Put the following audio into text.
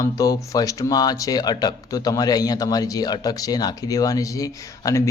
તો ફર્સ્ટમાં છે અટક, તો તમારે અહીંયા તમારી જે અટક છે એ નાખી દેવાની છે અને.